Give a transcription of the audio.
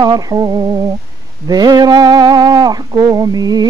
ורחקו.